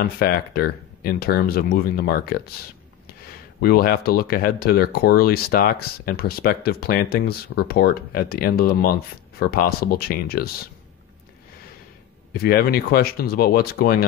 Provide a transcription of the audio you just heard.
Non-factor in terms of moving the markets. We will have to look ahead to their quarterly stocks and prospective plantings report at the end of the month for possible changes. If you have any questions about what's going